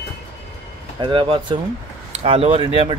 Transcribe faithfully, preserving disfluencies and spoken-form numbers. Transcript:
हैदराबाद से हूँ, all over India में।